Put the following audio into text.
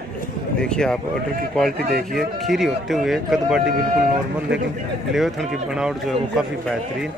देखिए आप ऑर्डर की क्वालिटी देखिए, खीरी होते हुए कद बाडी बिल्कुल नॉर्मल, लेकिन लेवेथन की बनावट जो है वो काफ़ी बेहतरीन।